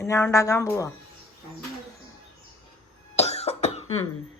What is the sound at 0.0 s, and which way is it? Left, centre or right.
Speech, centre.